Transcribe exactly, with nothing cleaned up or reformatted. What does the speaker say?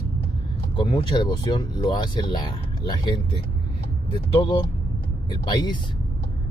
Con mucha devoción lo hace la, la gente de todo el país.